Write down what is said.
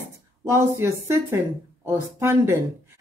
Whilst you're sitting or standing.